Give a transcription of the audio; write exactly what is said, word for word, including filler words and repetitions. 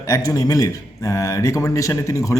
একজন এমএলএর রেকমেন্ডেশনে তিনি ঘরে।